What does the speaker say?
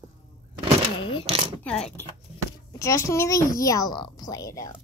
Okay, now just me the yellow Play-Doh.